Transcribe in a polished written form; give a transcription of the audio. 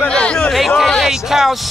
AKA Cal.